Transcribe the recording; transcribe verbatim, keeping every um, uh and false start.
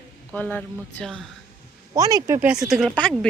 কলার মোচা, অনেক পেঁপে আছে তো, এগুলো পাকবে।